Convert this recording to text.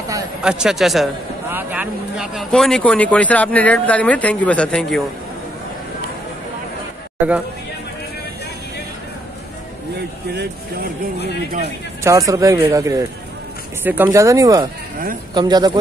अच्छा अच्छा सर, कोई नहीं कोई नहीं कोई नहीं सर, आपने रेट बता दी मुझे, thank you sir, thank you. ये क्रेट 400 रुपये बिका है। 400 रुपये का क्रेट, इससे कम ज़्यादा नहीं हुआ? कम ज़्यादा कोई?